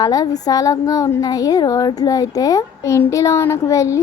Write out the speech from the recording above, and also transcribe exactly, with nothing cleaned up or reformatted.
చాలా విశాలంగా ఉన్నాయి రోడ్లు అయితే. ఇంటిలోనికి వెళ్ళి.